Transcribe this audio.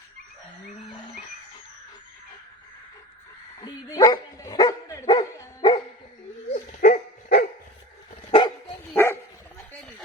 ഇത് കൂടെ എടുത്ത്. മറ്റേ രീതി.